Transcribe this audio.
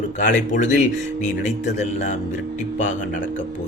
காலை பொழுதில் நீ நினைத்ததெல்லாம் இரட்டிப்பாக நடக்கப்.